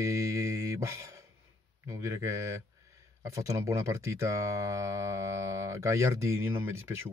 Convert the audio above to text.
Bah, devo dire che ha fatto una buona partita Gagliardini, non mi è dispiaciuto.